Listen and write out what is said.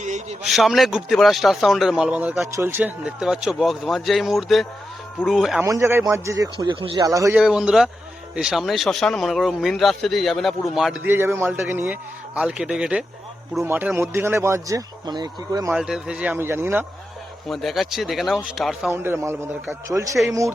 সামনে গুপ্তিপাড়া স্টার সাউন্ডের মাল বাঁধার কাজ চলছে, দেখতে পাচ্ছ বক্স বাঁধছে এই মুহূর্তে, পুরো এমন জায়গায় বাঁধছে যে খুঁজে খুঁজে আলা হয়ে যাবে বন্ধুরা। এই সামনেই শ্মশান, মনে করো মেন রাস্তা দিয়ে যাবে না, পুরো মাঠ দিয়ে যাবে মালটাকে নিয়ে, আল কেটে কেটে পুরো মাঠের মধ্যেখানে বাঁধছে। মানে কি করে মালটা এসেছে আমি জানি না, তোমার দেখাচ্ছি, দেখে নাও। স্টার সাউন্ডের মাল বাঁধার কাজ চলছে এই মুহূর্তে।